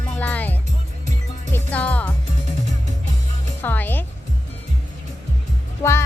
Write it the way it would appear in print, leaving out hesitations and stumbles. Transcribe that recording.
มองไล่ ปิดจอ ถอย ว่า